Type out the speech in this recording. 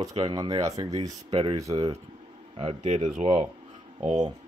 What's going on there? I think these batteries are dead as well, or